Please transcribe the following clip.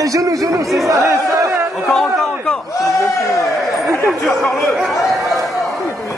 Genou, genou, c'est ça. Encore, encore, encore.